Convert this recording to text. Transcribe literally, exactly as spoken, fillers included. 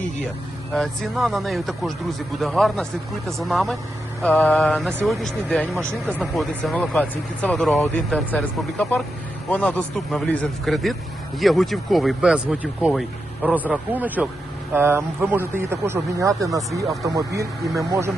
Є. Е, Ціна на неї також, друзі, буде гарна. Слідкуйте за нами. Е, На сьогоднішній день машинка знаходиться на локації Кільцева дорога один, Т Р Ц Республіка Парк. Вона доступна в лізинг, в кредит. Є готівковий, безготівковий розрахуночок. Е, Ви можете її також обміняти на свій автомобіль, і ми можемо.